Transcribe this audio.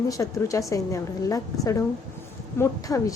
शत्रूच्या सैन्यावर हल्ला चढवून मोठा विजय.